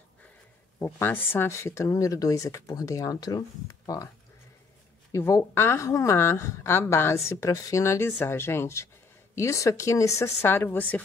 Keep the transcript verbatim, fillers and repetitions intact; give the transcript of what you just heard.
Vou passar a fita número dois aqui por dentro, ó. E vou arrumar a base pra finalizar, gente. Isso aqui é necessário você